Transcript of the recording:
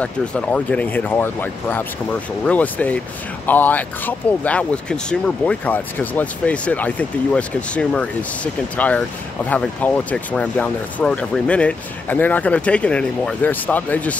Sectors that are getting hit hard, like perhaps commercial real estate. Couple that with consumer boycotts, because let's face it, I think the U.S. consumer is sick and tired of having politics rammed down their throat every minute, and they're not going to take it anymore. They just